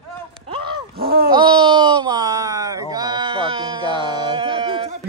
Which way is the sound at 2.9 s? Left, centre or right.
Centre.